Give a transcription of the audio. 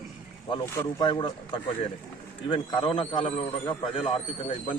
వాళ్ళు ఒక్క రూపాయి కూడా తక్కువ చేయలేదు. ఈవెన్ కరోనా కాలంలో కూడా ప్రజలు ఆర్థికంగా ఇబ్బంది.